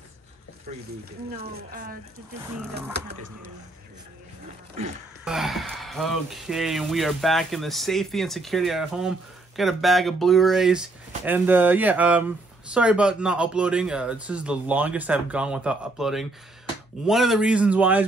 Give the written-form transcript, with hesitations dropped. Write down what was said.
3D Disney. No, the Disney doesn't have Disney. 3D anymore. Okay, and we are back in the safety and security at home. Got a bag of Blu-rays, and yeah, sorry about not uploading. This is the longest I've gone without uploading. One of the reasons why is